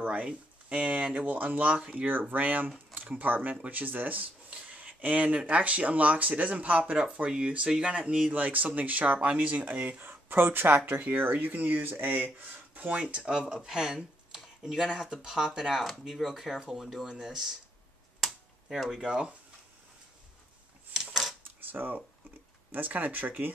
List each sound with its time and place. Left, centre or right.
0.0 s speech: right
2.3 s speech: right; by 8.3 s centre
8.3 s speech: right
10.9 s speech: right; by 17.6 s centre
18.8 s speech: centre
20.9 s a sound: centre
21.5 s coin: right
22.7 s speech: right